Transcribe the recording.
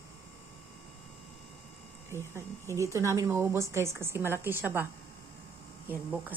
Ayan. Hindi ito namin maubos, guys, kasi malaki siya ba. Ayan, bukas.